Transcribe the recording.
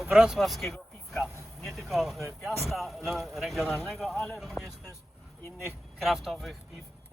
Wrocławskiego piwka. Nie tylko Piasta regionalnego, ale również też innych kraftowych piw.